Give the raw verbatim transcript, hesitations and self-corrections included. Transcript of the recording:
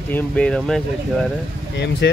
Team બે રમે છે અત્યારે. એમ છે.